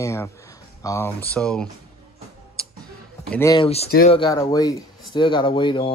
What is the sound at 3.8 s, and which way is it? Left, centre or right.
Speech, left.